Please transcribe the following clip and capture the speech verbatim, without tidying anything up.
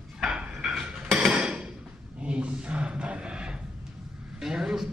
Ei saatana. Ihan just.